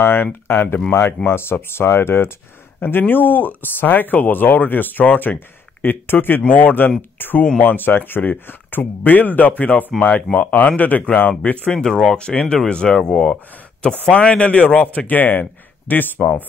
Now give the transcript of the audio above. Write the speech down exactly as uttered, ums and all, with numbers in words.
And the magma subsided, and the new cycle was already starting. It took it more than two months actually to build up enough magma under the ground between the rocks in the reservoir to finally erupt again this month.